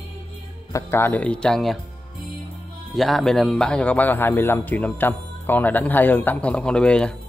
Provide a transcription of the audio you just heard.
Tất cả đều y chang nha. Giá bên em bán cho các bác là 25 triệu 500. Con này đánh hay hơn 8080 dB nha.